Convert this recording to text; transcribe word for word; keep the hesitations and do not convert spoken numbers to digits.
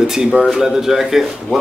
The T-Bird leather jacket. What